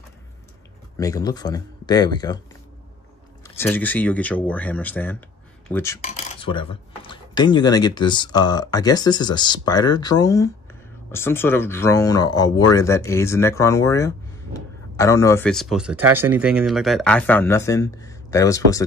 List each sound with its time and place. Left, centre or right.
0.9 s speech: centre
3.4 s speech: centre
5.9 s cutlery: centre
6.7 s speech: centre